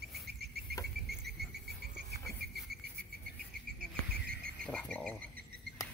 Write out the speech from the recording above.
ក្រាស់ល្អ។